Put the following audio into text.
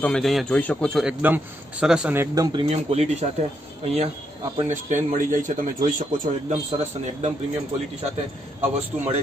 તમે જે અહીંયા જોઈ શકો છો, એકદમ સરસ અને એકદમ પ્રીમિયમ ક્વોલિટી સાથે અહીંયા આપણને સ્ટેન્ડ મળી જાય છે. તમે જોઈ શકો છો, એકદમ સરસ અને એકદમ પ્રીમિયમ ક્વોલિટી સાથે આ વસ્તુ મળે.